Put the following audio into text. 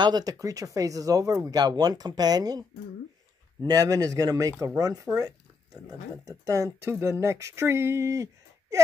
Now that the creature phase is over, we got one companion. Mm-hmm. Nevin is going to make a run for it. Dun, dun, dun, dun, dun, to the next tree.